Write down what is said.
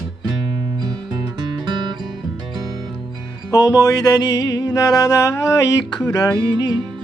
思い出にならないくらいに。